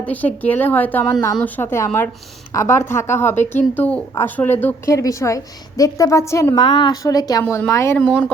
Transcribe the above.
বাংলাদেশে গেলে হয়তো আমার নানুর সাথে আমার আবার থাকা হবে, কিন্তু আসলে দুঃখের বিষয়, দেখতে পাচ্ছেন মা আসলে কেমন, মায়ের মন।